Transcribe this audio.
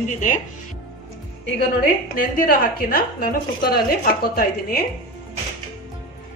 ನೆಂದಿದೆ. ಈಗ ನೋಡಿ, ನೆಂದಿರೋ ಅಕ್ಕಿನ ನಾನು ಕುಕ್ಕರಲ್ಲಿ ಹಾಕೋತಾ ಇದ್ದೀನಿ.